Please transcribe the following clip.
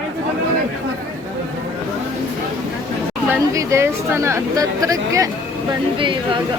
ಬಂದ್ವಿ ದೇವಸ್ಥಾನ ಹತ್ತತ್ರಕ್ಕೆ ಬಂದ್ವಿ ಇವಾಗ.